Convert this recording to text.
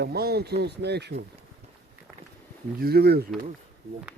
Mountains National. İngilizce de yazıyor.